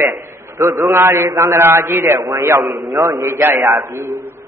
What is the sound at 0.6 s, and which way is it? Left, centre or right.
A man's voice, right.